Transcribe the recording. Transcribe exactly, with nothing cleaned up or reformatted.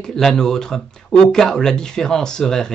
La nôtre. Au cas où la différence serait